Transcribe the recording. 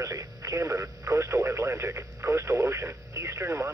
Camden, Coastal Atlantic, Coastal Ocean, Eastern.